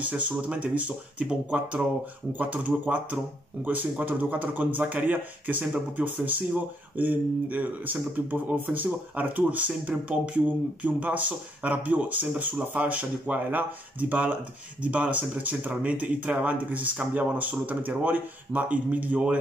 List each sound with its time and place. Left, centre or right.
0.0 s speech: right
2.3 s speech: right